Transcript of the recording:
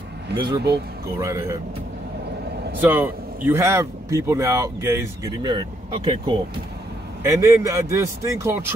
Miserable, go right ahead. So you have people now, gays, getting married. Okay, cool. And then this thing called